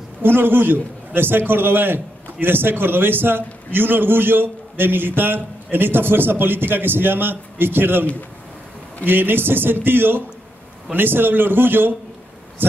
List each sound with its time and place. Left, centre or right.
0.2 s a man's voice: right